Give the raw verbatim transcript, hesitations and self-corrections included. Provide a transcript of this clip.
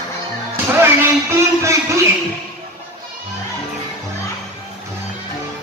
Score nineteen thirteen.